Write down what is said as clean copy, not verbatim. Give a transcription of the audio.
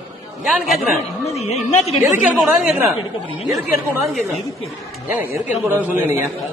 ஏன்னு கேக்குறேன். என்னது, ஏன் என்னத்துக்கு? எதுக்கு எடுக்க கூடாதுன்னு கேக்குறேன். எடுக்க போறீங்க? எதுக்கு எடுக்க கூடாதுன்னு கேக்குறேன். எதுக்கு? ஏங்க, எதுக்கு எடுக்க கூடாதுன்னு சொல்லுங்க நீங்க.